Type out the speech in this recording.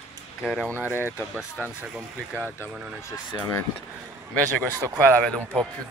Che era una rete abbastanza complicata, ma non eccessivamente. Invece questo qua la vedo un po' più.